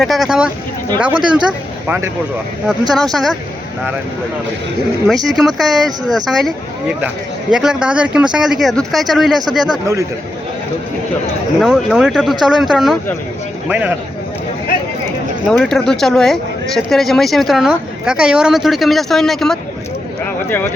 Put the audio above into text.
काका थांबा, गाव कोणतं आहे तुमचं? पांढरे पोरजोळा. तुमचं नाव सांगा. नारायण. म्हैशीची किंमत काय आहे सांगायली? 1.10. 1,10,000 किंमत सांगायली की दूध काय चालू होईल सध्या आता? 9 लिटर. 9 लिटर दूध चालू आहे मित्रांनो. महिना झाला. 9 लिटर दूध चालू आहे. शेतकऱ्याचे म्हैस आहे मित्रांनो. काका, व्यवहारामध्ये थोडी कमी जास्त होईल ना किंमत?